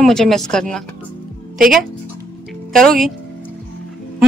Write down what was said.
मुझे मिस करना, ठीक है? करोगी?